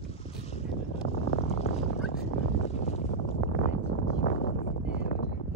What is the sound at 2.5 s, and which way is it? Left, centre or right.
Boat, centre.